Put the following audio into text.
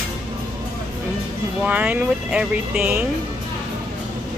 Wine with everything.